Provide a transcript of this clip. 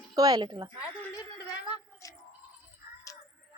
വയലിട്ടുള്ള.